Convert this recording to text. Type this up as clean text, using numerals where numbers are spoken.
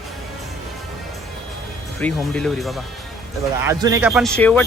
Free home delivery बाबा. तर बघा, अजून एक आपण शेवट.